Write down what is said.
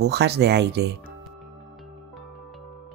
Burbujas de aire.